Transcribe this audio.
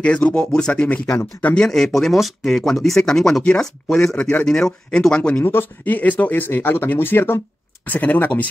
Que es Grupo Bursátil Mexicano. También podemos, cuando dice también cuando quieras, puedes retirar dinero en tu banco en minutos, y esto es algo también muy cierto. Se genera una comisión.